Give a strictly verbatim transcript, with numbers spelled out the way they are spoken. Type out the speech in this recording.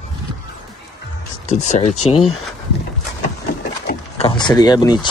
Tudo certinho. A carroceria é bonitinha.